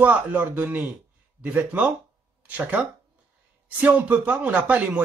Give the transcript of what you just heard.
Soit leur donner des vêtements, chacun. Si on ne peut pas, on n'a pas les moyens.